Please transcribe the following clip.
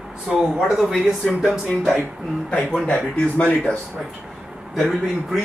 So what are the various symptoms in type 1 diabetes mellitus, right? There will be increased